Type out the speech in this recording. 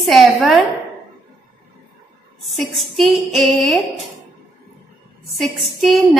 7, 68, 69.